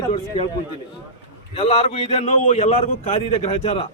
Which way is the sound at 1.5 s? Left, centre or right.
Left.